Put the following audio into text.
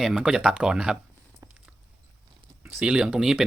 มันก็จะตัดก่อนนะครับ สีเหลืองตรงนี้เป็น